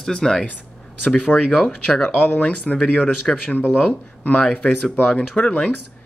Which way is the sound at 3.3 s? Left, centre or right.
Centre.